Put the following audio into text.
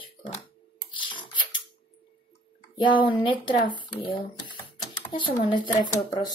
Ja ho netrafil. Ja som ho netrafil proste.